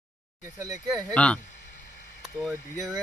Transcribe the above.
कैसा लेके है? हाँ। तो डीजे।